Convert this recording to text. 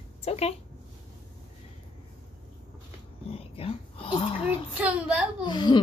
It's okay. There you go. It squirted some bubbles.